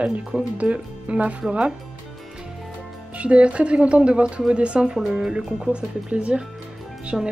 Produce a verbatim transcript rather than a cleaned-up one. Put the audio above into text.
Du coup, de Maflora. Je suis d'ailleurs très très contente de voir tous vos dessins pour le, le concours, ça fait plaisir. J'en ai